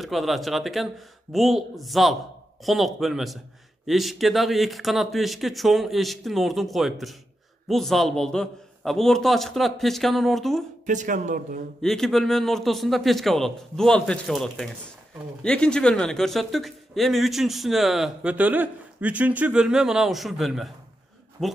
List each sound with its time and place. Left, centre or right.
0.0 s speech: centre
10.9 s speech: right
11.8 s speech: centre